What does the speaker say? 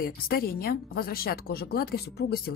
Старение, возвращает коже гладкость, упругость.